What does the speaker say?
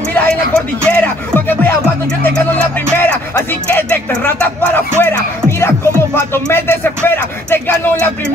Mira en la cordillera, pa' que veas, vato, yo te gano en la primera. Así que Dexter, rata para afuera. Mira cómo vato me desespera. Te gano en la primera.